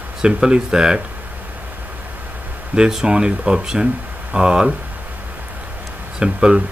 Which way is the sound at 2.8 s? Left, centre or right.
Centre.